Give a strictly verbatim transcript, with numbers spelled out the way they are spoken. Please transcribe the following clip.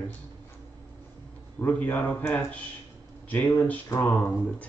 Rookie auto patch, Jaelen Strong, the